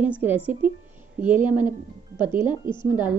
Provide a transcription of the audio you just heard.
इसकी रेसिपी। ये लिया मैंने पतीला, इसमें डालना।